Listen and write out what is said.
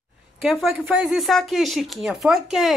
Quem foi que fez isso aqui, Chiquinha? Foi quem?